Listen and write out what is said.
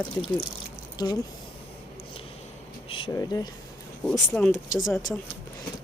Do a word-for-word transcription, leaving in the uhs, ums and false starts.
Bir durum. Şöyle bu ıslandıkça zaten.